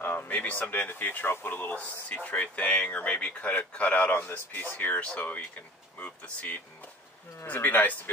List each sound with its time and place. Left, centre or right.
0.0 s speech: left
5.9 s a sound: left
7.4 s speech: left